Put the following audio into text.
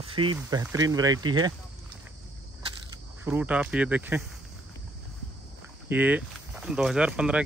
काफ़ी बेहतरीन वैरायटी है। फ्रूट आप ये देखें, ये 2015।